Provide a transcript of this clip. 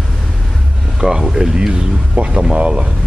O carro é liso, porta-mala.